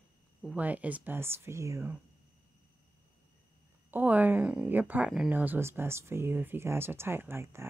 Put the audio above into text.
what is best for you. Or your partner knows what's best for you if you guys are tight like that.